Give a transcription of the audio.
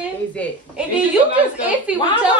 Exactly. And then you just iffy with your